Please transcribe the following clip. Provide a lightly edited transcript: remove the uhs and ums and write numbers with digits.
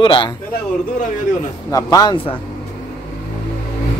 Es la gordura, mi Leona. La panza.